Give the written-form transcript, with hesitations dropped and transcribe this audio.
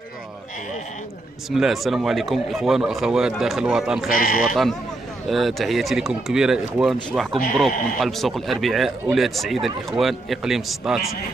بسم الله. السلام عليكم اخوان واخوات داخل الوطن خارج الوطن. تحياتي لكم كبيرة الاخوان، صباحكم مبروك من قلب سوق الأربعاء ولاد سعيدة الاخوان، إقليم سطات.